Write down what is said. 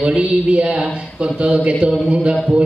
Bolivia, con todo que todo el mundo apoya.